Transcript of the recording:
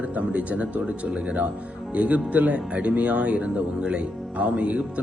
தம்முடைய ஜனத்தோடு சொல்லுகிறார், எகிப்துல அடிமையாக இருந்த உங்களை, ஆமை, எகிப்து.